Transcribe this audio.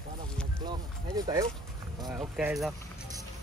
Có động lực luôn. Thấy chú Tiểu. Rồi ok luôn.